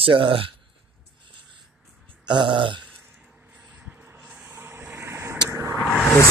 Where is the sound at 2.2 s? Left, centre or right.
Right.